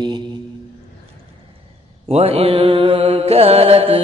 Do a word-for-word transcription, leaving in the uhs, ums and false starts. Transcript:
وإن كانت.